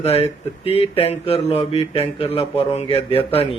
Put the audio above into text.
आहेत, तर ती टँकर लॉबी टँकरला परवानग्या देताना.